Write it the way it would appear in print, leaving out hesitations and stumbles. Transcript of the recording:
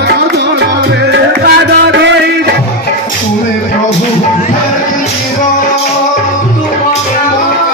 ପାଦ ଧୋଇ। ତୁମେ ପ୍ରଭୁ।